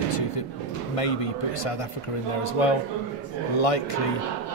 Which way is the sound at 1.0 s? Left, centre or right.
Left.